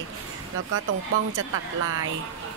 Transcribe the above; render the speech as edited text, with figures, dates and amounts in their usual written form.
แล้วก็ตรงป้องจะตัดลาย